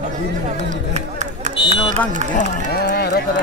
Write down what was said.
2 number bangsi.